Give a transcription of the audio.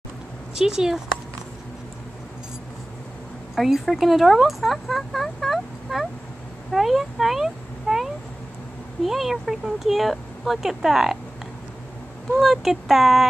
Choo-choo. Are you freaking adorable? Huh? Huh? Huh? Huh? Huh? Are you? Are you? Are you? Yeah, you're freaking cute. Look at that. Look at that.